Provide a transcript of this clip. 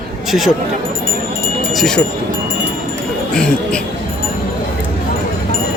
66, 66।